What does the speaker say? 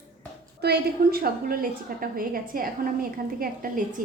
তো এই দেখুন সবগুলো লেচি কাটা হয়ে গেছে। এখন আমি এখান থেকে একটা লেচি